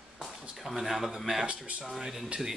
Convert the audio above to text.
It's coming out of the master side into the